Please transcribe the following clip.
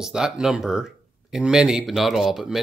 That number, in many, but not all, but many.